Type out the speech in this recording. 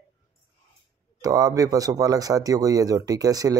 तो आप भी पशुपालक साथियों को ये झोटी कैसी लगी?